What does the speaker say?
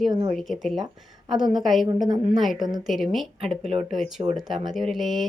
ഒന്നും ഒഴിക്കത്തില്ല. അതൊന്ന് കൈ കൊണ്ട് നന്നായിട്ടൊന്ന് തിരുമ്മി അടുപ്പിലോട്ട് വെച്ച് കൊടുത്താൽ മതി. ഒരു.